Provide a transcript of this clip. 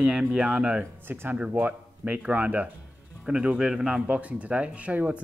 The Ambiano 600 watt meat grinder. I'm going to do a bit of an unboxing today, show you what's